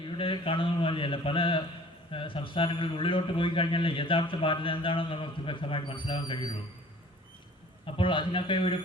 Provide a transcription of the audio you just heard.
ഇവിടെ കാണുന്ന പോലെയല്ല, പല സംസ്ഥാനങ്ങളിൽ ഉള്ളിലോട്ട് പോയി കഴിഞ്ഞാൽ യഥാർത്ഥ ഭാരതം എന്താണെന്ന് നമുക്ക് വ്യക്തമായിട്ട് മനസ്സിലാക്കാൻ കഴിയുള്ളൂ. അപ്പോൾ അതിനൊക്കെ ഒരു